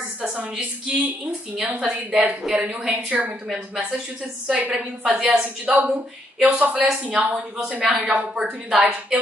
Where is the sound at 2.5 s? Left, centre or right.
Right.